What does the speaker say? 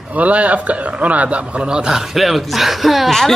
Wallaahi afka cunaa haddaa maqlan oo daar kale amarkiisa.